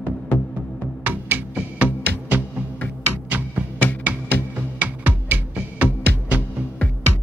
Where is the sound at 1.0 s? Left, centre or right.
Right.